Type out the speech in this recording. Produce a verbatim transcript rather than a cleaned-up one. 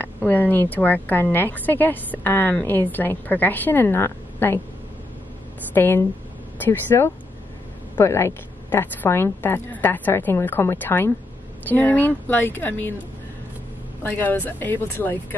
We'll need to work on next, I guess, um, is like progression and not like staying too slow. But like that's fine. That Yeah. that sort of thing will come with time. Do you know what I Yeah. mean? Like, I mean, like I was able to like go.